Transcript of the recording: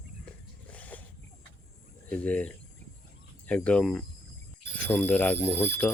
এই যে একদম সন্ধ্যের আগ মুহূর্ত।